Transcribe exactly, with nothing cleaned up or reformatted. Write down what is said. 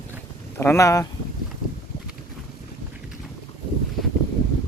Tara na.